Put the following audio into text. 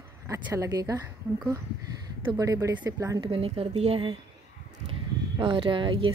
अच्छा लगेगा उनको। तो बड़े बड़े से प्लांट मैंने कर दिया है। और ये।